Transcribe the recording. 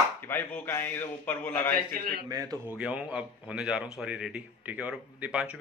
कि भाई वो कहाँ है, ऊपर वो लगा है। मैं तो हो गया हूँ, अब होने जा रहा हूँ, सॉरी रेडी, ठीक है। और दीपांशु।